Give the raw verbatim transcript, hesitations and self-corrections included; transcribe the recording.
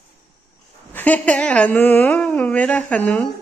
हनु मेरा हनु।